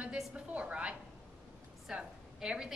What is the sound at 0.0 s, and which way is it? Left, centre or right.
A woman's voice, right.